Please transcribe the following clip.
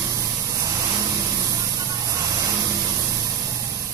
(no speech)